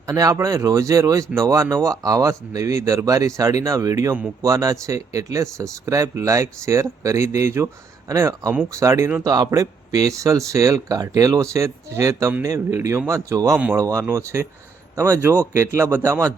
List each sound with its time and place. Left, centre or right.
0.1 s speech: right
9.2 s speech: right
9.5 s speech: right